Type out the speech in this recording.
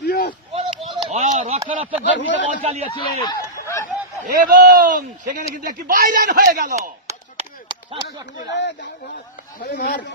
রক্ষণাত্মক ভঙ্গিতে বল চালিয়েছিলেন এবং সেখানে কিন্তু একটি বাইরান হয়ে গেল। 67 রান।